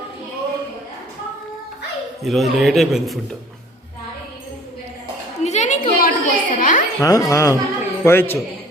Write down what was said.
ఈరోజు లేట్ అయిపోయింది ఫుడ్. నిజానికి వాటర్ పోస్తారా? పోయొచ్చు.